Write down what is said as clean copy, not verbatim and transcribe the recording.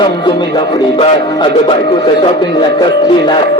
समजू मी लफडी बाज. अगं बायकोच्या शॉपिंगला कसली लाज.